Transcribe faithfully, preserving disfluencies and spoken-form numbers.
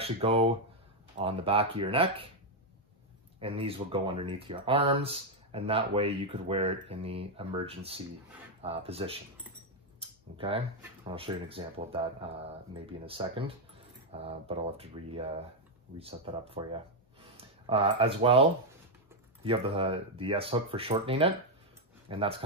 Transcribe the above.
Actually go on the back of your neck, and these will go underneath your arms, and that way you could wear it in the emergency uh, position. Okay, I'll show you an example of that uh, maybe in a second, uh, but I'll have to re, uh, reset that up for you. Uh, as well, you have the, the S-hook for shortening it, and that's